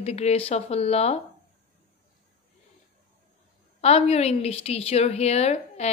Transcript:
The grace of Allah. I'm your English teacher here.